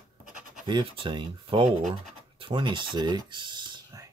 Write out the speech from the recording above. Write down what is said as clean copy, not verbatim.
15, 4, 26.